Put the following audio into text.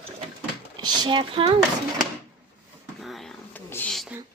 Şey yapar mısın? Ay, aldık işte.